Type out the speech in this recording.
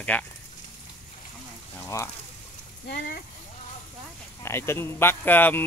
Cá. Đó. Nè nè. Hãy tính bắt.